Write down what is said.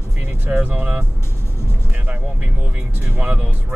Phoenix, Arizona, and I won't be moving to one of those.